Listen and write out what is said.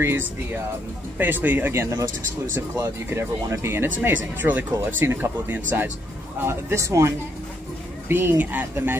The basically, again, the most exclusive club you could ever want to be in. It's amazing. It's really cool. I've seen a couple of the insides. This one being at the Magic.